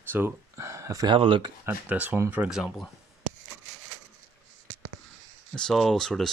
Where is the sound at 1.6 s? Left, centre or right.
Right.